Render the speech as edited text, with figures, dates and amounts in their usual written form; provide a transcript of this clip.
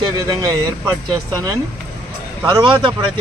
విధంగా ఏర్పాటు చేస్తానని, తర్వాత ప్రతి